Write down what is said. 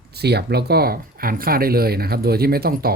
เสียบแล้วก็อ่านค่าได้เลยนะครับ โดยที่ไม่ต้องต่อ